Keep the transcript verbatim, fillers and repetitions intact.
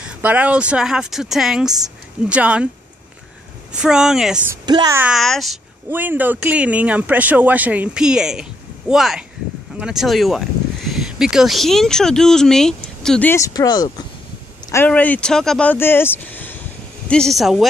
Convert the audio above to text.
But I also have to thank John from Splash Window Cleaning and Pressure Washer in P A. Why? I'm gonna tell you why. Because he introduced me to this product. I already talked about this. This is a